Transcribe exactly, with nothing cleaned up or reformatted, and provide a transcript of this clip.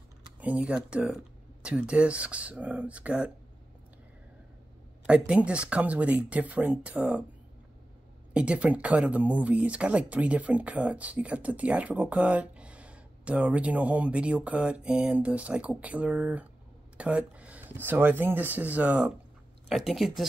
And you got the two discs. Uh, it's got, I think this comes with a different, uh, a different cut of the movie. It's got like three different cuts. You got the theatrical cut, the original home video cut, and the Psycho Killer cut. So I think this is, uh, I think it this.